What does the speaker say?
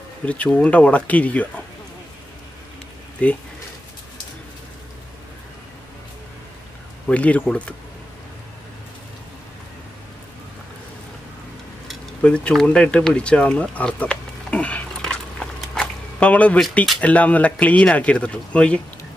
ഒരു ചൂണ്ട ഉടക്കിയിരിക്കുക. ദേ വലിയൊരു കൊളുത്ത്. അപ്പോൾ ഇത് ചൂണ്ടയിട്ട് പിടിച്ചതാന്ന് അർത്ഥം. അപ്പോൾ നമ്മൾ വെട്ടി എല്ലാം നല്ല ക്ലീൻ ആക്കി എടുത്തിട്ടു. നോക്കി.